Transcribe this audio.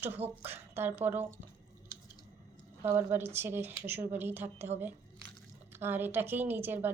হোক, তারপরও বাবার বাড়ি ছেড়ে শ্বশুর বাড়িই থাকতে হবে। আর এটাকেই নিজের বাড়ি।